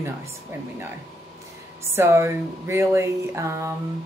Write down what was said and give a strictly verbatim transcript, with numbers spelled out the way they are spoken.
Knows when we know. So really, um,